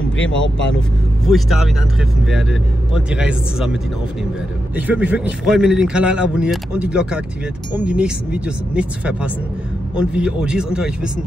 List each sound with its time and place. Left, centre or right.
0.3 s speech: left
1.2 s speech: centre
4.7 s speech: centre